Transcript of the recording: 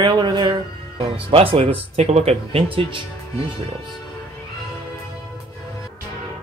Trailer there. So lastly, let's take a look at vintage newsreels.